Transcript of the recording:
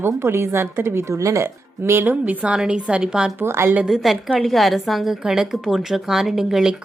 போலீசார் தெரிவித்துள்ளனர். மேலும் விசாரணை சரிபார்ப்பு அல்லது தற்காலிக அரசாங்க கணக்கு போன்ற காரணங்களை